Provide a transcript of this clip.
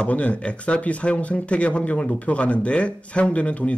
자본은 XRP 사용 생태계 환경을 높여가는데 사용되는 돈이.